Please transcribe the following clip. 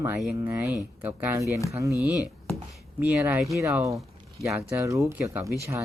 หมายยังไงกับการเรียนครั้งนี้ มีอะไรที่เราอยากจะรู้เกี่ยวกับวิชา